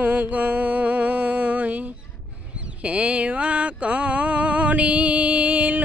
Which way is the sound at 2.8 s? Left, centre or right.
Right.